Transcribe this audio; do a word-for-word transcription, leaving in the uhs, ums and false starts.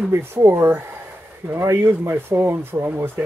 Before, you know, I use my phone for almost